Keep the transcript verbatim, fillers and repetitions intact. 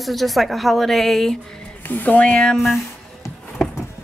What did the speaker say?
This is just like a holiday glam.